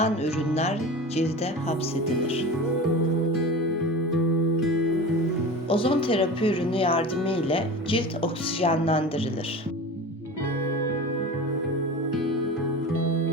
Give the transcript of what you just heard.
Ürünler cilde hapsedilir. Ozon terapi ürünü yardımı ile cilt oksijenlendirilir.